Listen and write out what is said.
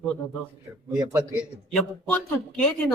ಅದು? 70 KG. 70 KG.